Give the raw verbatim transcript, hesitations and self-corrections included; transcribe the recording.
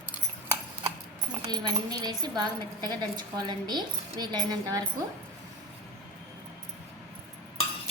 ఇవన్నీ వేసి బాగా మెత్తగా దంచుకోవాలండి వీలైనంత వరకు.